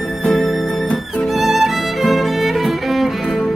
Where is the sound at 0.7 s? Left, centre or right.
Centre.